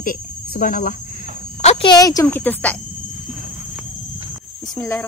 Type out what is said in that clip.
Subhanallah. Okey, jom kita start. Bismillahirrahmanirrahim.